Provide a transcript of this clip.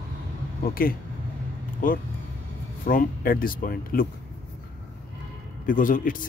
Okay, or from at this point, look, because of its